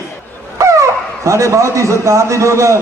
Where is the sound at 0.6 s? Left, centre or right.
Right.